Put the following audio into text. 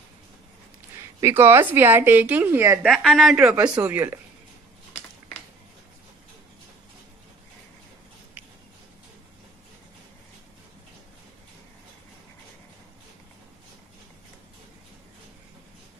Because we are taking here the anatropous ovule.